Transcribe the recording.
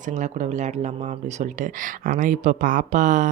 பசங்களா கூட விளையாடலாமா அப்படின்னு சொல்லிட்டு. ஆனால் இப்போ பாப்பா.